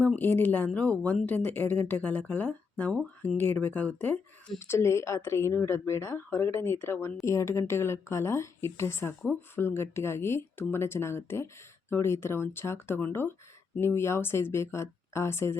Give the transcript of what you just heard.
ಏನಿಲ್ಲ ಅಂದರೂ 1ರಿಂದ 2 ಗಂಟೆ ಕಾಲ ನಾವು ಹಾಗೆ ಇಡಬೇಕಾಗುತ್ತೆ. ಫ್ರಿಡ್ಜಲ್ಲಿ ಆ ಥರ ಏನೂ ಇಡೋದು ಬೇಡ. ಹೊರಗಡೆ ಈ ಥರ 1-2 ಗಂಟೆಗಳ ಕಾಲ ಇಟ್ಟರೆ ಸಾಕು, ಫುಲ್ ಗಟ್ಟಿಗಾಗಿ ತುಂಬಾ ಚೆನ್ನಾಗುತ್ತೆ. ನೋಡಿ, ಈ ಥರ ಒಂದು ಚಾಕು ತೊಗೊಂಡು ನೀವು ಯಾವ ಸೈಜ್ ಬೇಕೋ ಆ ಸೈಜ್.